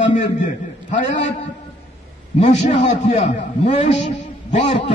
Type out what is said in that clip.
Cuamêrgê. Heyat Mûşê hatiye. Mûş, Varto.